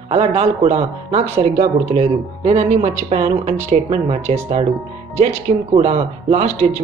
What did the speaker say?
అలా డాల్ కూడా నాకు సరిగ్గా గుర్తులేదు, నేను అన్నీ మర్చిపోయాను అని స్టేట్మెంట్ మార్చేస్తాడు. జడ్జ్ కిమ్ కూడా లాస్ట్.